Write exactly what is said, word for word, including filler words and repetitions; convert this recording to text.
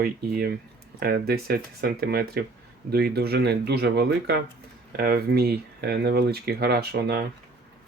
І десять сантиметрів до її довжини, дуже велика. В мій невеличкий гараж вона.